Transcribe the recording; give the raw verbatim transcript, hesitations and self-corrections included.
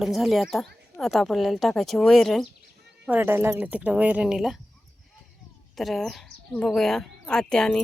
झाली आता. आता आपल्याला टाकायची वैरण. वरडायला लागले तिकडं वैरणीला. तर बघूया आत्या आणि.